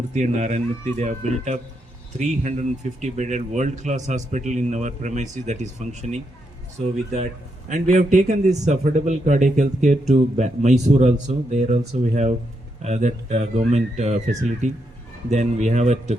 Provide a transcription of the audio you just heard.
Murthy and Narayan Murthy, they have built up 350 bedded world-class hospital in our premises that is functioning. So with that, and we have taken this affordable cardiac healthcare to Mysore also. There also we have that government facility. Then we have at